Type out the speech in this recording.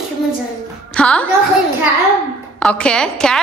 ها؟ ناخذ كعب. Okay، كعب.